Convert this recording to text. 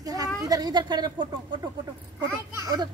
इधर इधर खड़े रहो, photo photo photo photo उधर।